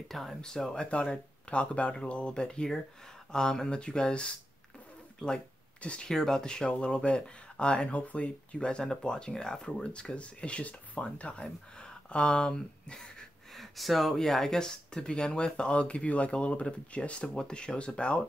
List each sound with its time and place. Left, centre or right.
0.1 s speech: centre
5.2 s a sound: left
6.0 s speech: centre
13.5 s speech: centre; by 18.2 s left